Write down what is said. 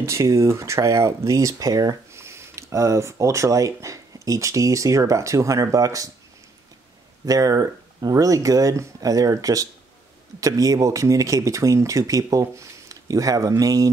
To try out these pair of Ultralite HDs. These are about 200 bucks. They're really good. They're just to be able to communicate between two people. You have a main.